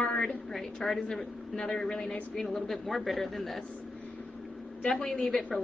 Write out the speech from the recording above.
Right? Chard is another really nice green, a little bit more bitter than this. Definitely leave it for